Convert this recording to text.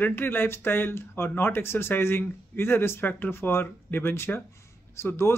Sedentary lifestyle or not exercising is a risk factor for dementia. So those